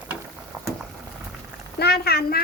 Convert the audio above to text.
น่าทานมาก